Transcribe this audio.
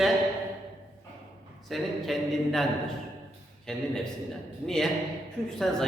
Senin kendindendir. Kendi nefsindendir. Niye? Çünkü sen zayıf.